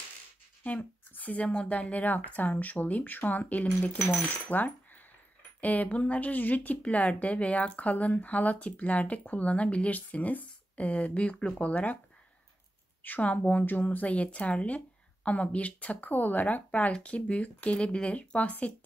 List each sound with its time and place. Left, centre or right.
0.7 s a woman's voice: left
11.6 s a woman's voice: left
13.0 s a woman's voice: left